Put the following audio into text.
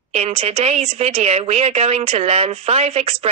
In today's video we are going to learn 5 expressions.